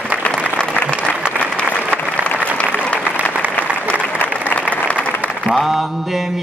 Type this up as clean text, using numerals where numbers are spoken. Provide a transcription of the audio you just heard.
Pandemia.